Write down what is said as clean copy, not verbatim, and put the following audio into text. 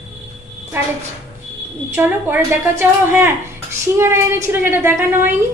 তাহলে চলো পরে দেখা হচ্ছে। ও হ্যাঁ, সিঙ্গারা এনেছিল, সেটা দেখানো হয়নি।